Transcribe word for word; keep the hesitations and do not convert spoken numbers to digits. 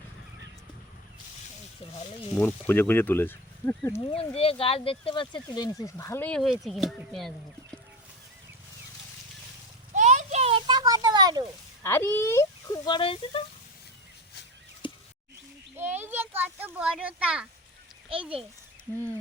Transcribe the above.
এই তো ভালোই। মন খুঁজে খুঁজে তুলেছে। মুন যে গাছ দেখতে পাচ্ছে তুলে নিচ্ছিস, ভালোই হয়েছে কিন্তু পেঁয়াজগুলো। এই যে এটা কত বড়। আরে খুব বড় হয়েছে তো। এই যে কত বড়টা, এই যে। হুম।